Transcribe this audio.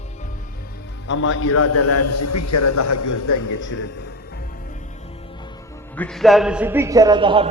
Ama iradelerinizi bir kere daha gözden geçirin. Güçlerinizi bir kere daha.